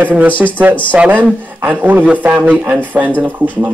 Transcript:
From your sister Salem and all of your family and friends, and of course Mum.